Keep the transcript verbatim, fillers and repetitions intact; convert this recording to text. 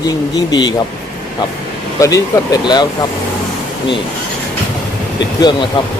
ยิ่งยิ่งดีครับครับ ตอนนี้ก็เสร็จแล้วครับ นี่ ติดเครื่องแล้วครับ